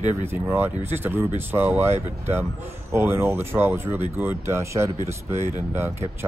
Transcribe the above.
Everything right. He was just a little bit slow away, but all in all, the trial was really good. Showed a bit of speed and kept